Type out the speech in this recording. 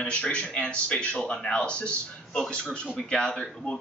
Administration and spatial analysis. Focus groups will be gathered.